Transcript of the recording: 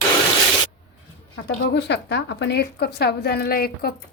आता बघू शकता, आपण 1 कप साबुदाण्याला 1 कप.